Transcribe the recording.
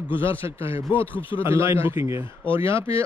गुजार सकता है। बहुत खूबसूरत ऑनलाइन बुकिंग है। और यहाँ पे।